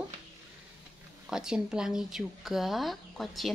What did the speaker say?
Kocin pelangi juga, kocin.